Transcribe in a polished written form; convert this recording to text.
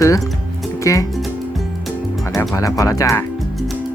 โอเค พอแล้วพอแล้วพอแล้วจ้า